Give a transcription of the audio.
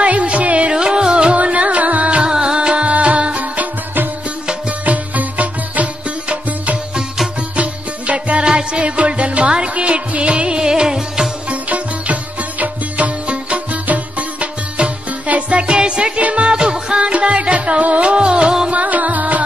وایم شعرونه. د کراچۍ ګولډن مارکیټ کې ښایسته کیسټ محبوب خان ته ډکومه.